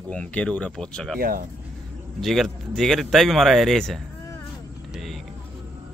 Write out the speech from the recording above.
घूम के उरे पहुंचेगा। जिगर, जिगर इतना भी मारा है रेस है। ठीक।